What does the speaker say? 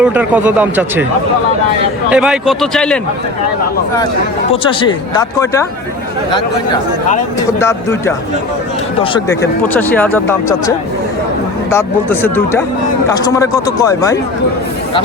ওটার কত দাম চাচ্ছে? এ ভাই, কত চাইলেন? 85। দাঁত কয়টা? দাঁত দুইটা। দর্শক দেখেন, 85,000 দাম চাচ্ছে, দাঁত বলতেছে দুইটা। কাস্টমারে কত কয় ভাই?